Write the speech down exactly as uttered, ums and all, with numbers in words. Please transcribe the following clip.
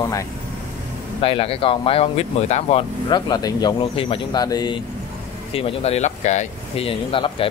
Con này đây là cái con máy bán vít mười tám vôn, rất là tiện dụng luôn khi mà chúng ta đi khi mà chúng ta đi lắp kệ, khi mà chúng ta lắp kệ.